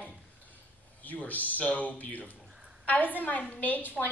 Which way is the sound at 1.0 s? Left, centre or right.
Left.